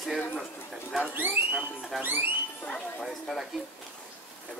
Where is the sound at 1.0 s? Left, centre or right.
Right.